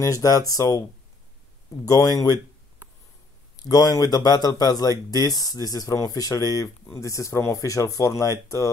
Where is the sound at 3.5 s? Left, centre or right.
Left.